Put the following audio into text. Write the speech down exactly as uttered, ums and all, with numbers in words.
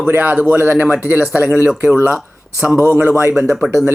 അതുപോലെ തന്നെ മറ്റു ചില സ്ഥലങ്ങളിലൊക്കെയുള്ള സംഭവങ്ങളുമായി ബന്ധപ്പെട്ട് ഇന്നലെ.